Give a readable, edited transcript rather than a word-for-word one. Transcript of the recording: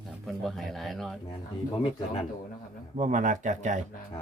ครับเพิ่นบ่ให้หลายเนาะ แม่นที่บ่มีเกินนั้น ตัวเนาะครับเนาะ บ่มาลักจากใจ ครับ